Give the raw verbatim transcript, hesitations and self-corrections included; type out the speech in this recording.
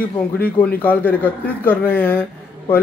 पंखुड़ी को निकाल कर एकत्रित कर रहे हैं। पहले।